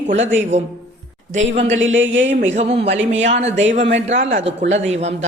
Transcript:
குலதெய்வம். தெய்வங்களிலேயே மிகவும் வலிமையான தெய்வம் என்றால் அது குலதெய்வம்.